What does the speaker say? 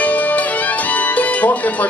Поки.